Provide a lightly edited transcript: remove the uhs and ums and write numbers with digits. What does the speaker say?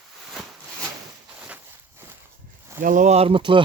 Yalova Armutlu.